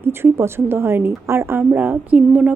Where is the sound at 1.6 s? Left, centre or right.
Right.